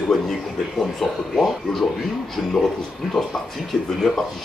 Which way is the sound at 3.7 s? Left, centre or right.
Centre.